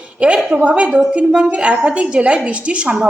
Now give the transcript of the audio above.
এর প্রভাবে দক্ষিণবঙ্গের একাধিক জেলায় বৃষ্টির সম্ভাবনা।